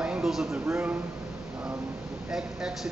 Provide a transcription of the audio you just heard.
Angles of the room, exit.